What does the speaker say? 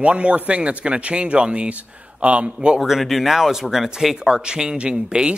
One more thing that's going to change on these. What we're going to do now is we're going to take our changing base.